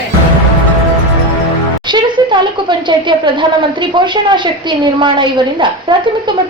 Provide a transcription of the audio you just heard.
ಶಿರಸಿ ತಾಲೂಕು ಪಂಚಾಯಿತಿಯ ಪ್ರಧಾನಮಂತ್ರಿ ಪೋಷಣಾ ಶಕ್ತಿ ನಿರ್ಮಾಣ ಇವರಿಂದ ಪ್ರಾಥಮಿಕ ಮತ್ತು